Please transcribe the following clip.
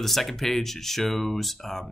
The second page, it shows